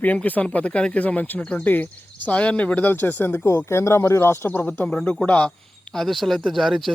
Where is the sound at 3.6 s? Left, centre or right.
Left.